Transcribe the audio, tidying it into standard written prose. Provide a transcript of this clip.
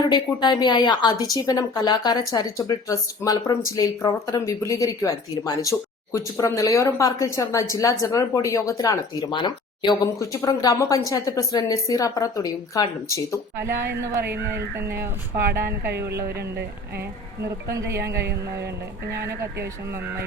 കൂട്ടായ്മയായ അതിജീവനം കലാകാര charitable trust Malappuram ജില്ലയിൽ പ്രവർത്തനം വിപുലീകരിക്കുവാൻ തീരുമാനിച്ചു. കുറ്റിപ്പുറം നിളയോരം പാർക്കിൽ ചേർന്ന ജില്ലാ ജനറൽ ബോഡി യോഗത്തിലാണ് തീരുമാനം. യോഗം കുറ്റിപ്പുറം ഗ്രാമപഞ്ചായത്ത് പ്രസിഡന്റ് നസീറ പറത്തൊടി ഉദ്ഘാടനം ചെയ്തു. കല എന്ന് പറയുന്നതിൽ തന്നെ പാടാൻ കഴിവുള്ളവരുണ്ട്, നൃത്തം ചെയ്യാൻ കഴിയുന്നവരുണ്ട്. ഇപ്പം ഞാനൊക്കെ അത്യാവശ്യം നന്നായിട്ട്.